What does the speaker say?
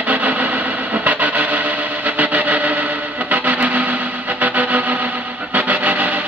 (no speech)